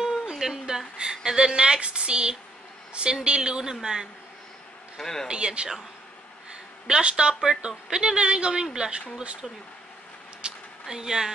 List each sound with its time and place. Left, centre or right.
0.0 s a sound: centre
1.1 s a man's voice: centre
4.9 s speech: centre
5.3 s speech: right
6.9 s speech: right
10.4 s a sound: centre